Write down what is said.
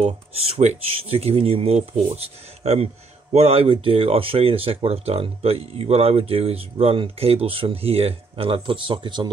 switch to giving you more ports. What I would do, I'll show you in a sec what I've done, but what I would do is run cables from here, and I'd put sockets on the